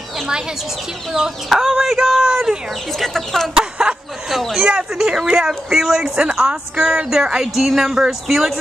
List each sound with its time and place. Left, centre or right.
1.1 s speech: centre
3.0 s speech: centre
3.5 s a sound: centre
4.3 s speech: centre
4.7 s speech: centre